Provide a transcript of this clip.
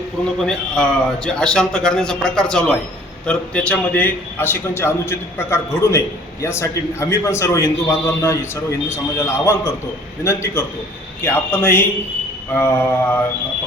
पूर्णपणे जे अशांत करण्याचा प्रकार चालू आहे, तर त्याच्यामध्ये असे कोणते अनुचित प्रकार घडू नये यासाठी आम्ही पण सर्व हिंदू बांधवांना, सर्व हिंदू समाजाला आवाहन करतो, विनंती करतो की आपणही.